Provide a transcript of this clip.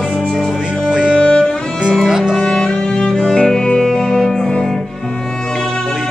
We play. It's a.